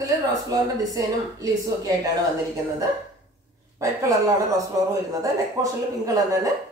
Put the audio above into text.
ഇതിൽ റോസ് ഫ്ലവറിന്റെ ഡിസൈനും ലീവ്സും ഒക്കെ ആയിട്ടാണ് വന്നിരിക്കുന്നത്. വൈറ്റ് കളറിലാണ് റോസ് ഫ്ലവർ വരുന്നത്. നെക്ക് പോർഷനിൽ പിങ്ക് കളറിന് തന്നെ.